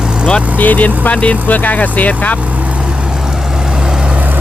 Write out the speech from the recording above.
รถตีดินปั้นดินเพื่อการเกษตรครับ